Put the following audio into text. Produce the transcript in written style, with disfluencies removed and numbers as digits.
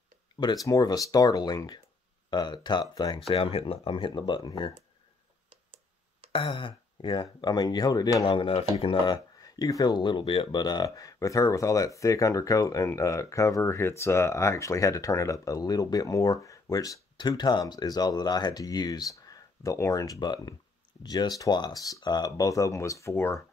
But it's more of a startling type thing. See, I'm hitting the button here. Yeah, I mean, you hold it in long enough, you can feel a little bit, but with her, with all that thick undercoat and cover, it's I actually had to turn it up a little bit more, which 2 times is all that I had to use the orange button. Just twice. Both of them was 4.